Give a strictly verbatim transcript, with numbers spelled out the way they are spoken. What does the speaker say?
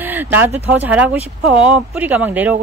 나도 더 잘하고 싶어. 뿌리가 막 내려오고.